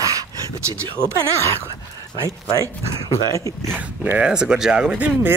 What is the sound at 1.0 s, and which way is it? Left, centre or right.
Speech, centre.